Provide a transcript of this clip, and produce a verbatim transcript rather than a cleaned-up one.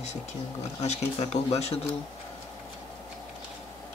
Esse aqui agora. Acho que a gente vai por baixo do...